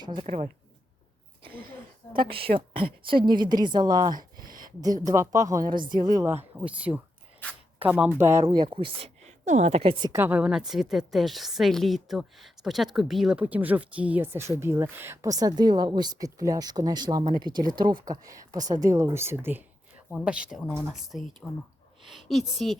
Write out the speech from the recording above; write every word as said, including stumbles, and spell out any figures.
Закривай. Так що сьогодні відрізала д- два пагони, розділила оцю камамберу якусь. Ну, вона така цікава, вона цвіте теж все літо. Спочатку біле, потім жовтіє, це що біле. Посадила ось під пляшку, знайшла в мене п'ятилітровка, посадила ось сюди. Вон, бачите, воно вона стоїть, воно. І ці.